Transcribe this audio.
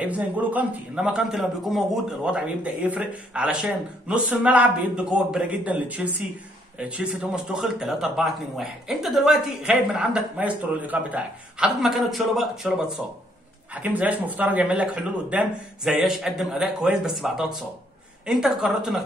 زي نجولو كانتي، إنما كانتي لما بيكون موجود الوضع بيبدا يفرق، علشان نص الملعب بيدي قوة كبيرة جدا لتشيلسي. تشيلسي توماس توخل 3-4-2-1. انت دلوقتي غايب من عندك مايسترو الايقاع بتاعك، حاطط مكانه تشالوبا، تشالوبا اتصاب. حكيم زياش مفترض يعمل لك حلول قدام، زياش قدم أداء كويس بس بعدها اتصاب. انت قررت انك